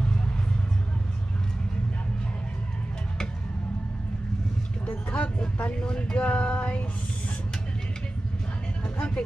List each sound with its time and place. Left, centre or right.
4.8 s a sound: left
5.6 s speech: left
8.9 s music: left